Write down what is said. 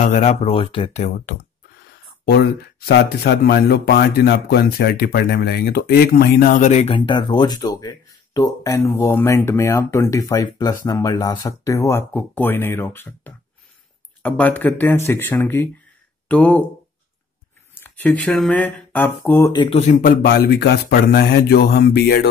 अगर आप रोज देते हो तो। और साथ ही साथ मान लो 5 दिन आपको एनसीईआरटी पढ़ने में लगेंगे, तो एक महीना अगर 1 घंटा रोज दोगे तो एनवायरमेंट में आप 25+ नंबर ला सकते हो, आपको कोई नहीं रोक सकता। अब बात करते हैं शिक्षण की। तो शिक्षण में आपको एक तो सिंपल बाल विकास पढ़ना है, जो हम बीएड।